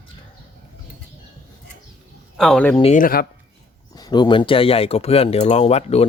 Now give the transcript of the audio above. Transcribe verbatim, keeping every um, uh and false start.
เอาเล่มนี้นะครับ ดูเหมือนจะใหญ่กว่าเพื่อนเดี๋ยวลองวัดดู